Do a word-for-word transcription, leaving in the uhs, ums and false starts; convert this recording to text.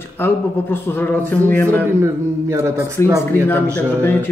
Albo po prostu zrelacjonujemy. Zrobimy w miarę tak sprawnie, także, także będziecie.